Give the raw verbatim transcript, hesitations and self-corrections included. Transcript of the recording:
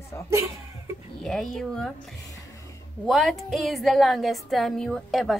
So. Yeah, you are. What is the longest time you ever